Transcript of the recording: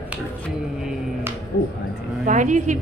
13. Ooh, 19. Why do you keep